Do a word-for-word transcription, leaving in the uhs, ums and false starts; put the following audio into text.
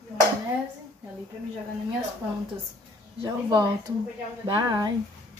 Maionese ali pra me jogar nas minhas plantas. Já eu volto. Bye!